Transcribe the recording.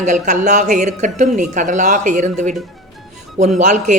கல்லாக இருக்கட்டும், நீ கடலாக இருந்துவிடு. உன் வாழ்க்கையில்.